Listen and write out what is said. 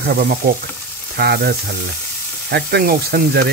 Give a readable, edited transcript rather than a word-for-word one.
ꯈ꯭ꯔꯕ ꯃꯀꯣꯛ ꯊꯥꯗꯁꯜꯂꯦ, ꯍꯦꯛꯇ ꯉꯧꯁꯟꯖꯔꯦ꯫